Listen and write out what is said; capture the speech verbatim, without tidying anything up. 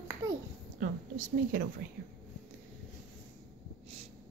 Space. Oh, just make it over here.